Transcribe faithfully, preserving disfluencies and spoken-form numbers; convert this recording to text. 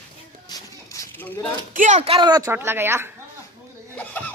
क्या কারো শট লাগায়া।